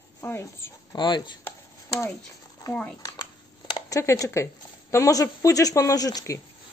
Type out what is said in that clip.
Ojcz. Ojcz. Ojcz. Ojcz. Czekaj, czekaj. To może pójdziesz po nożyczki.